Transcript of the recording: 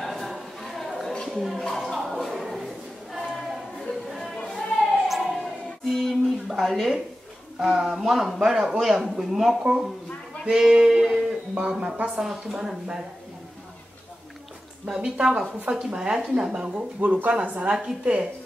Ti mibale, mwana mobali oyo ya boye moko mpe bamapasa na to bana mibali. Babi ntango akufaki, bayaki na bango, Boloka nazalaki te.